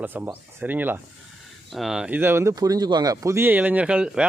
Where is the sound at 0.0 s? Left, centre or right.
Right.